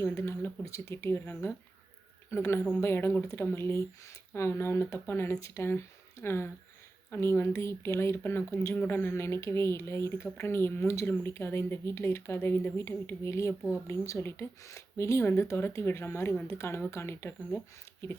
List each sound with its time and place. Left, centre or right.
0.0 s speech: left